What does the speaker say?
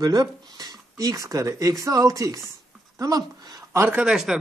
Bölü x kare eksi 6x. Tamam. Arkadaşlar.